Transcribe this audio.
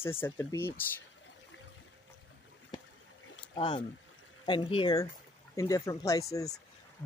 At the beach, and here in different places.